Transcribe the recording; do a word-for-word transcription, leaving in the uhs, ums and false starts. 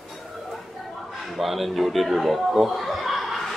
많은 요리를 먹고.